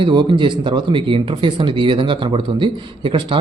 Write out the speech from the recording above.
ఇది ఓపెన్ చేసిన తర్వాత మీకు ఇంటర్ఫేస్ అనేది ఈ విధంగా కనబడుతుంది. ఇక్కడ స్టార్ట్.